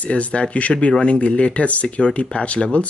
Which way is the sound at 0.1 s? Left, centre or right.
Left.